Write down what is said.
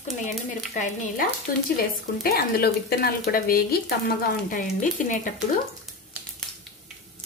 కొన్ని ఎండుమిరపకాయలని ఇలా తుంచి వేసుకుంటే అందులో విత్తనాలు కూడా వేగి కమ్మగా ఉంటాయండి తినేటప్పుడు.